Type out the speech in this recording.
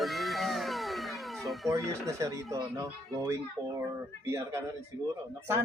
So 4 years na siya rito, no? Going for PR ka na rin siguro, no? Sana.